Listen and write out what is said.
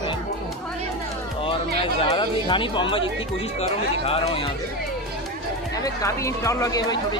और मैं ज़्यादा दिखा नहीं पाऊँगा, जितनी कोशिश कर रहा हूँ मैं दिखा रहा हूँ। यहाँ पे काफ़ी स्टॉल लगे हुए छोटे।